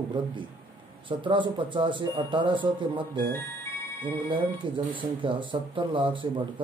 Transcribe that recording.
वृद्धि। 1750 से 1800 के मध्य इंग्लैंड की जनसंख्या 70 लाख से बढ़कर।